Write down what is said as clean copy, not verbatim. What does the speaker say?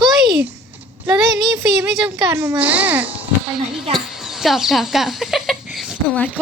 ฮ้ย เราได้นี่ฟรีไม่จำกัดมามา ไปไหนอีกอะ กลับกลับกลับ มามา